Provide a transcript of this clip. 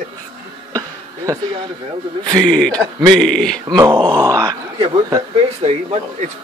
He wants the yard of ale, doesn't he? Feed me more. Yeah, but basically, it's.